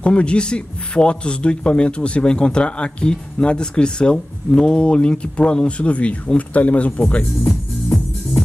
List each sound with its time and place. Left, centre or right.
0.0 s a man's voice: left